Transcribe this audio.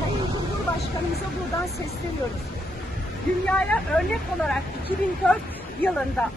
Sayın Cumhurbaşkanımıza buradan sesleniyoruz. Dünyaya örnek olarak 2004 yılında.